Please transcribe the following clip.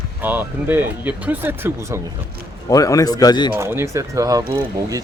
아, 근데 이게 풀세트 구성이에요. Annex까지? Awning 세트하고 모기.